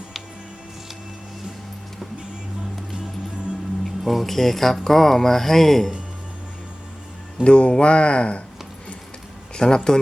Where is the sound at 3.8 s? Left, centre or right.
Centre.